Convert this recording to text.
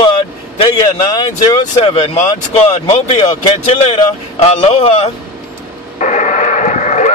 Take care, 907, Mod Squad, Mobile. Catch you later. Aloha.